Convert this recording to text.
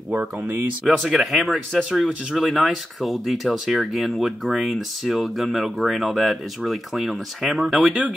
work on these. We also get a hammer accessory, which is really nice. Cool details here again, wood grain, the seal, gunmetal gray, and all that is really clean on this hammer. Now we do